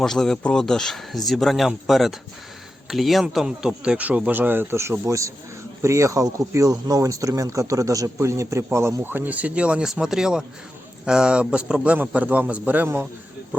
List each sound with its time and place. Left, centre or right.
0.0 s speech: centre
3.9 s speech: right
9.0 s speech: right
9.8 s speech: centre; by 13.1 s right